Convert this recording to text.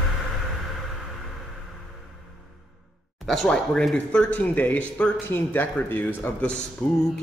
That's right, we're gonna do 13 days, 13 deck reviews of the spooky